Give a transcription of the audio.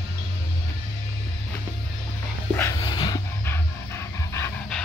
(no speech)